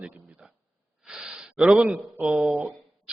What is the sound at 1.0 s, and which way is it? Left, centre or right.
Sigh, centre.